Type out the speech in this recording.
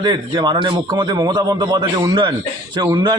যে মাননীয় মুখ্যমন্ত্রী মমতা বন্দ্যোপাধ্যায়ের যে উন্নয়ন, সে উন্নয়ন।